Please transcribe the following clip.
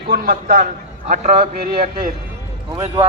एकूण मतदान 18व्या फेरी अखेर उमेदवार.